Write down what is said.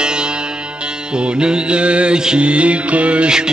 Konudaki köşk.